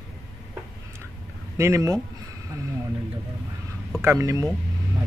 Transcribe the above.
Nini mung? Ani mung Anil Debbarma. O kamini mung?